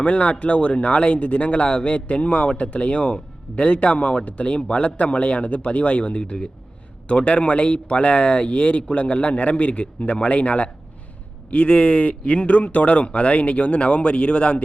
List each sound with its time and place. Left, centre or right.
0.0 s speech: left